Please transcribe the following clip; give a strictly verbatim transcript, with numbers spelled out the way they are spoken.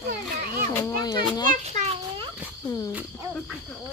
Ngồi vậy nhá. Ừ.